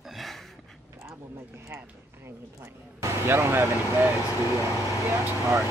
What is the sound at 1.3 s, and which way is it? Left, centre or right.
Speech, right.